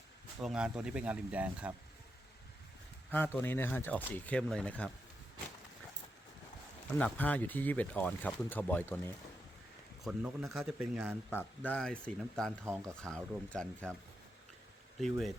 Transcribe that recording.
ตัวงานตัวนี้เป็นงานริมแดงครับ ผ้าตัวนี้นะฮะจะออกสีเข้มเลยนะครับ น้ำหนักผ้าอยู่ที่ 21 ออนซ์ครับรุ่นคาวบอยตัวนี้ ขนนกนะครับจะเป็นงานปักได้สีน้ำตาลทองกับขาวรวมกันครับ รีเวท